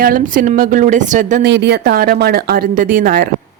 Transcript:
മലയാളം സിനിമകളിലൂടെ ശ്രദ്ധ നേടിയ താരമാണ് അരുന്ധതി നായർ.